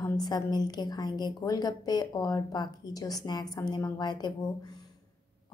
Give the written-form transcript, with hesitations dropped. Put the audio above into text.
हम सब मिल के खाएंगे गोलगप्पे और बाकी जो स्नैक्स हमने मंगवाए थे वो।